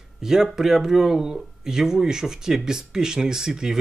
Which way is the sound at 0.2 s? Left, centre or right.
Centre.